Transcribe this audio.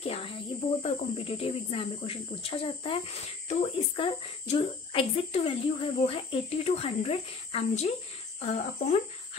क्या है? ये बहुत बार कॉम्पिटिटिव एग्जाम में क्वेश्चन पूछा जाता है। तो इसका जो एग्जैक्ट वैल्यू है वो है 80 to 100 mg upon।